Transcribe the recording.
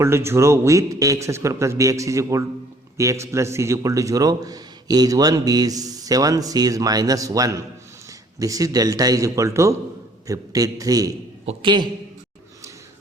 To 0 with ax square plus bx is equal bx plus c is equal to 0. A is 1, b is 7, c is minus 1. This is delta is equal to 53. Okay.